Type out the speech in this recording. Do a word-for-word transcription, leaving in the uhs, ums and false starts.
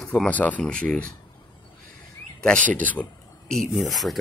Put myself in your shoes. That shit just would eat me the frick